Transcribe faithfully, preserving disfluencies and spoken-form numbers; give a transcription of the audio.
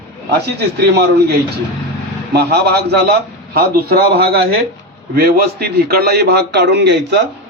अशीच इस्त्री मारून घ्यायची. मग हा भाग झाला, हा दुसरा भाग आहे. व्यवस्थित इकडलाही भाग काढून घ्यायचा.